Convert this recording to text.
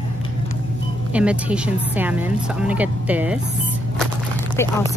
Imitation salmon. So I'm gonna get this. They also